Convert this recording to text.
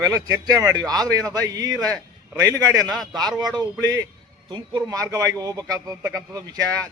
ನಾವೆಲ್ಲ ಚರ್ಚೆ ಮಾಡಿದ್ವಿ. ಆದ್ರೆ ಏನದ, ಈ ರೈಲು ಗಾಡಿಯನ್ನ ಧಾರವಾಡ, ಹುಬ್ಳಿ, ತುಮಕೂರು ಮಾರ್ಗವಾಗಿ ಹೋಗ್ಬೇಕಾದಂತಕ್ಕಂಥದ್ದು ವಿಷಯ.